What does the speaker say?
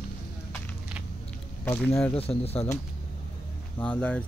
17 cent സ്ഥലം, 4000.